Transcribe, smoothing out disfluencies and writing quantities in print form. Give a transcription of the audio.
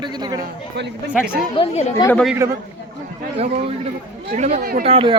इकडे साक्षी, इकडे बघ, इकडे बघ, हे भाऊ, इकडे बघ, इकडे बघ, कुठं आलोय.